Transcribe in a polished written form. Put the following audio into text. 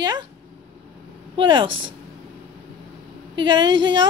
Yeah? What else? You got anything else?